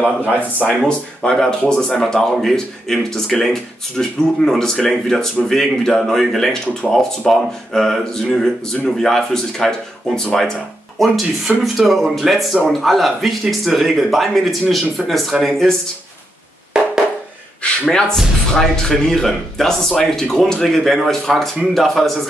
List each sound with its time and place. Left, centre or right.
0.0 s a man's voice: left
0.8 s speech: centre
11.0 s a man's voice: centre
17.6 s a sound: left
18.6 s a man's voice: centre